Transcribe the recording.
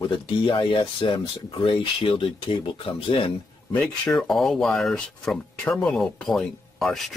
Where the DISM's gray shielded cable comes in, make sure all wires from terminal point are